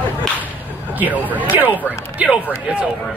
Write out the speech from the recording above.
Get over it. Get over him. Get over him. Gets over him.